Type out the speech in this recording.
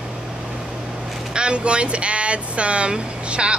I'm going to add some chopped